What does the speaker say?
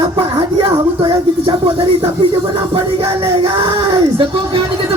Dapat hadiah untuk yang kita cabut tadi, tapi dia menang paling galak, guys. Tepukan kita.